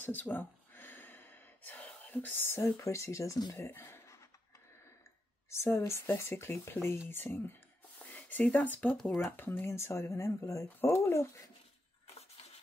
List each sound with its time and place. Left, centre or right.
0.0 s gasp: left
3.5 s speech: left
5.5 s speech: left